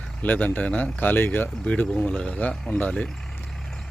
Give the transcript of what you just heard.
లేదంటే అయినా ఖాళీగా బీడు భూములుగా ఉండాలి.